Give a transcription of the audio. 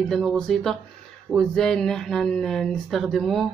جدا وبسيطة، وازاي ان إحنا نستخدموه.